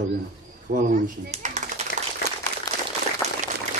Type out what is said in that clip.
Hvala vam još jednom.